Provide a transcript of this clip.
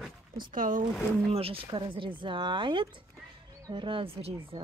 Пускай он немножечко разрезает. Разрезает.